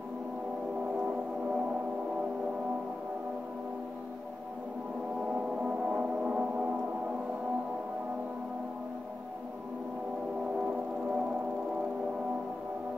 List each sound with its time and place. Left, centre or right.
1.0 s music: centre
5.3 s gong: centre
10.6 s music: centre